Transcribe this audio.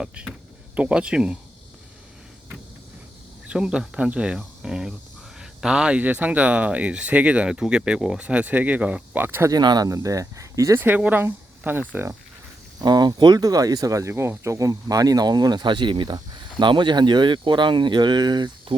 똑같이 뭐 전부 다 탄저예요. 예, 이것도 다 이제 상자 3개잖아요. 2개 빼고 3개가 꽉 차진 않았는데 이제 3고랑 다녔어요. 골드가 있어 가지고 조금 많이 나온 거는 사실입니다. 나머지 한 10고랑 12.